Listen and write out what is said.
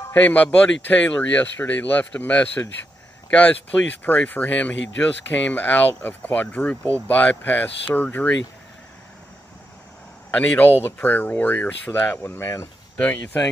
Hey, my buddy Taylor yesterday left a message. Guys, please pray for him. He just came out of quadruple bypass surgery. I need all the prayer warriors for that one, man. Don't you think?